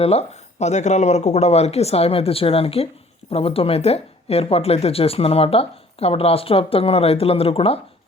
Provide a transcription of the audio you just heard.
10 ఎకరాల వరకు కూడా వారికి సాయం అయితే చేయడానికి ప్రభుత్వం అయితే ఏర్పాట్లు అయితే చేస్తుందన్నమాట. కాబట్టి రాష్ట్ర వ్యాప్తంగా ఉన్న రైతులందరూ కూడా